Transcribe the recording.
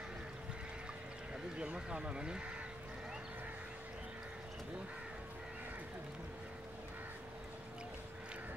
Adi জিওল মাছ খাওয়া না, নানি?